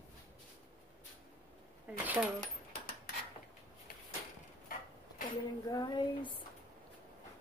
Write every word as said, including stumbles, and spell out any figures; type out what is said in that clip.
Ayan siya. Ayan guys.